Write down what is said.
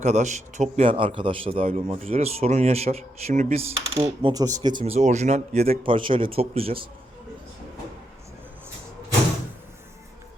Arkadaş, toplayan arkadaş da dahil olmak üzere sorun yaşar. Şimdi biz bu motosikletimizi orijinal yedek parçayla toplayacağız.